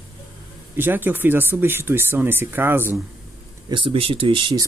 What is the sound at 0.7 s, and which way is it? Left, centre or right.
Speech, centre.